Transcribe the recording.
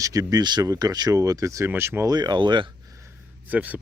Більше викорчовувати ці мачмали, але це все.